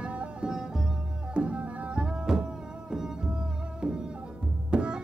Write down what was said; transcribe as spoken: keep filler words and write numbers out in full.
(no speech)